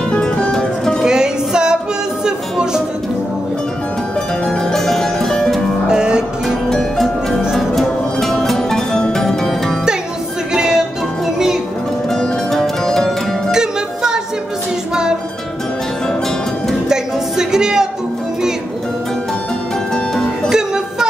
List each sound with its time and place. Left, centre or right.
0.1 s music: centre
1.0 s music: centre
4.5 s music: centre
5.9 s music: centre
6.7 s music: centre
10.5 s music: centre
12.1 s music: centre
13.5 s music: centre
16.9 s a sound: centre
20.4 s music: centre